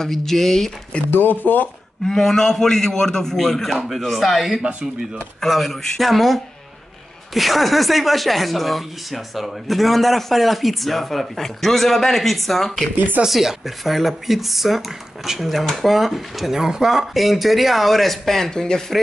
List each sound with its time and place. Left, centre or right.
0.0 s a man's voice: centre
1.1 s speech: left
2.0 s a man's voice: centre
3.7 s speech: centre
13.3 s speech: centre